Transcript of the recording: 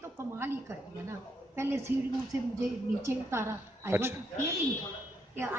तो कमाल ही कर दिया ना। पहले सीढ़ियों से मुझे नीचे उतारा। I was fearing.